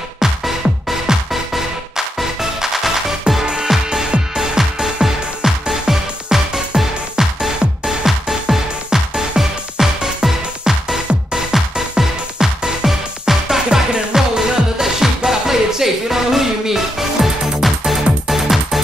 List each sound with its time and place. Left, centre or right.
0.2 s music: centre
11.5 s music: centre